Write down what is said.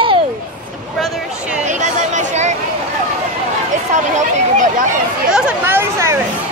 The brother shoes. Hey, you guys like my shirt? It's Tommy Hilfiger, but y'all can't see it. It looks like Miley Cyrus.